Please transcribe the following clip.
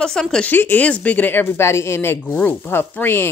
Or something, because she is bigger than everybody in that group. Her friend.